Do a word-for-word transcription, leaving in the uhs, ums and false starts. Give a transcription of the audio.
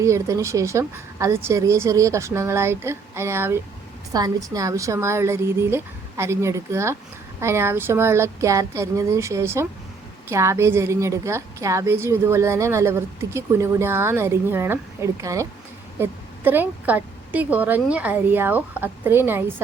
എടുത്തതിന് ശേഷം അത് ചെറിയ ചെറിയ കഷ്ണങ്ങളായിട്ട് അതിനാവ സാൻഡ്വിച്ചിന് ആവശ്യമായുള്ള രീതിയിൽ അരിഞ്ഞെടുക്കുക. അതിനാവശ്യമായുള്ള ക്യാരറ്റ് അരിഞ്ഞതിന് ശേഷം ക്യാബേജ് അരിഞ്ഞെടുക്കുക. ക്യാബേജും ഇതുപോലെ തന്നെ നല്ല വൃത്തിക്ക് കുനുകുനാന്ന് അരിഞ്ഞ് വേണം എടുക്കാൻ. എത്രയും കട്ടി കുറഞ്ഞ് അരിയാവോ അത്രയും നൈസ്.